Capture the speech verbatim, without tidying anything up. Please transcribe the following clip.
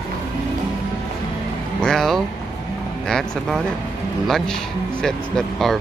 Well, that's about it. Lunch sets that are